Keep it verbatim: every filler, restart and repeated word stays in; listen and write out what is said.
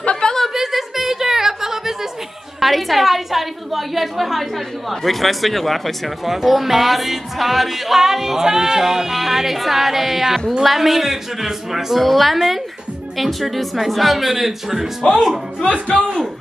A fellow business major! A fellow business major. Hotty toddy. Hotty toddy for the vlog. You have to put hotty toddy in the vlog. Wait, can I sing your laugh like Santa Claus? Oh, man. Hotty toddy. Hotty toddy. Hotty toddy. Let me introduce myself. Lemon introduce myself. Let me introduce myself. Oh, let's go!